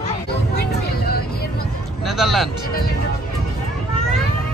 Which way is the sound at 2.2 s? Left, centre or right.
Centre.